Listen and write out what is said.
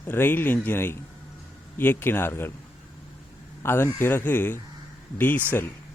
ரயில் என்ஜினை இயக்கினார்கள். அதன் பிறகு டீசல்.